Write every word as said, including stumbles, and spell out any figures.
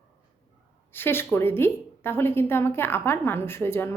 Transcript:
শেষ করে দিই, তাহলে কিন্তু আমাকে আবার মানুষ হয়ে জন্ম।